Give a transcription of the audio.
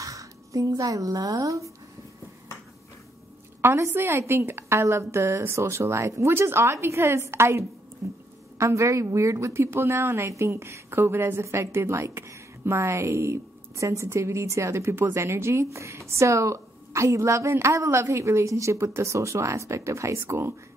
Things I love. Honestly, I think I love the social life, which is odd because I'm very weird with people now, and I think COVID has affected like my sensitivity to other people's energy. So I have a love-hate relationship with the social aspect of high school.